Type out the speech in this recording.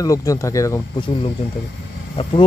লোকজন থাকে, এরকম প্রচুর লোকজন থাকে। আর পুরো।